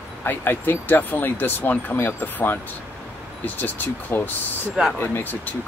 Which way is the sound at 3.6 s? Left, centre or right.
Left.